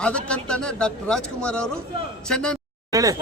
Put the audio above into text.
ಅದಕ್ಕಂತಾನೆ doctor Rajkumar ಅವರು ಚೆನ್ನೈ.